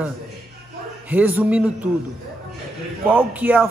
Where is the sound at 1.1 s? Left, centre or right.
Centre.